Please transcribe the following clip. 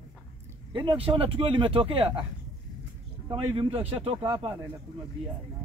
Yaani akishaona tukio limetokea, kama hivi mtu akishatoka hapa anaenda kunywa bia.